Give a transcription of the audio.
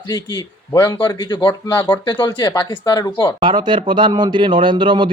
কি ভয়ঙ্কর কিছু ঘটনা ঘটতে চলছে পাকিস্তানের উপর? ভারতের প্রধানমন্ত্রী নরেন্দ্র মোদী।